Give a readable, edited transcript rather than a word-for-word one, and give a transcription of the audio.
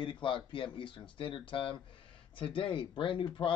8 o'clock p.m. Eastern Standard Time. Today, brand new